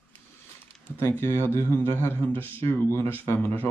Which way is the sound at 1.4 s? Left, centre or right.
Left.